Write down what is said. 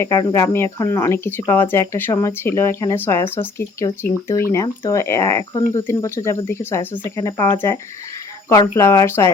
কারণ গ্রামে এখন অনেক কিছু পাওয়া যায়। একটা সময় ছিল এখানে সয়া সস কি কেউ চিনতই না। তো এখন 2-3 বছর যাবত দেখি সয়া সস এখানে পাওয়া যায়। কর্নফ্লাওয়ার,